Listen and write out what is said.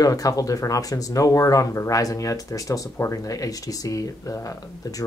Have a couple different options. No word on Verizon yet. They're still supporting the HTC, the